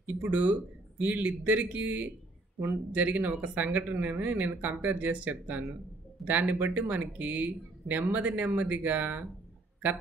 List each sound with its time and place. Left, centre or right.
0.0 s speech: right